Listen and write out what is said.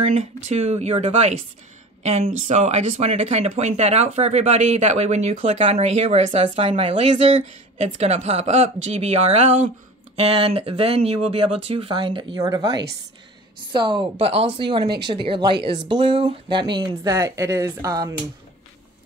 To your device. And so I just wanted to kind of point that out for everybody. That way when you click on right here where it says find my laser, it's going to pop up GBRL, and then you will be able to find your device. So, but also you want to make sure that your light is blue. That means that it is